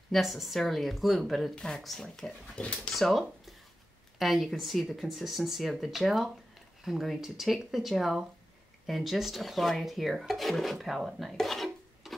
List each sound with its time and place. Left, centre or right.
0.1 s speech: centre
1.5 s speech: centre
2.6 s speech: left
2.9 s speech: centre
11.0 s a sound: centre